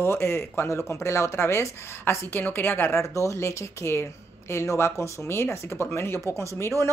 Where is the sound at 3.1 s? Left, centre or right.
Left.